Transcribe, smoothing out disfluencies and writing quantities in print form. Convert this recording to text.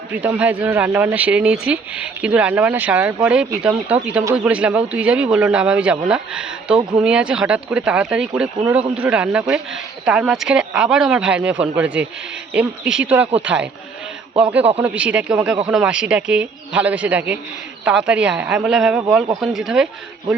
প্রীতম ভাইয়ের জন্য রান্নাবান্না সেরে নিয়েছি, কিন্তু রান্নাবান্না সারার পরে প্রীতমকেও বলেছিলাম বাবু তুই যাবি, বললো না আমি যাবো না। তো ঘুমিয়ে আছে, হঠাৎ করে তাড়াতাড়ি করে কোনো রকম দুটো রান্না করে তার মাঝখানে আবারও আমার ভাইয়ের মেয়ে ফোন করেছে, এম পিসি তোরা কোথায়? ও আমাকে কখনো পিসি ডাকে, ও আমাকে কখনো মাসি ডাকে, ভালোবেসে ডাকে, তাড়াতাড়ি আয়। আমি বললাম হ্যাঁ বল কখন যেতে হবে? বললো।